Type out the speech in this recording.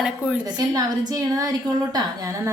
ഇതൊക്കെ എല്ലാവരും ചെയ്യണതായിരിക്കുള്ളൂ കേട്ടാ. ഞാൻ.